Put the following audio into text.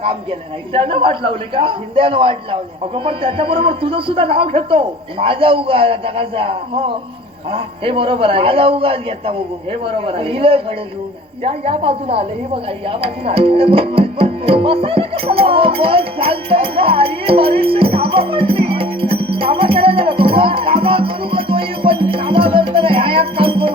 काम केलं नाही. त्यानं वाट लावली का? शिंद्यानं वाट लावल्या. अगं, पण त्याच्याबरोबर तुझं सुद्धा नाव घेतो. माझा उगा आता कसा? हो. हा? हे बरोबर आहे. माझा उगाच घेता मग. हे बरोबर आहे. इलय कडे घेऊन. या बाजूला आले, हे बघा, या बाजूला आले. अरे बस, बस, बस. बसायला कशाला? अहो, बस चालतंय. अगं आई, बरीचशी कामं पडली, कामं करायला नको का? अहो, कामा करू का तोही, पण कामा करताना ह्या ह्या काम करू.